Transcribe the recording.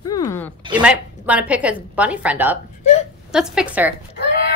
You might want to pick his bunny friend up. Let's fix her.